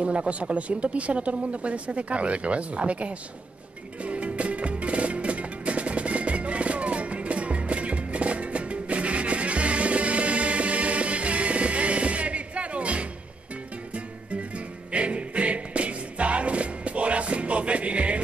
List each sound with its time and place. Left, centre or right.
0.0 s speech: right
4.0 s music: right